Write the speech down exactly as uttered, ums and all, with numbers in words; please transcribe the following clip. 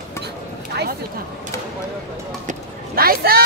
Nice. Nice.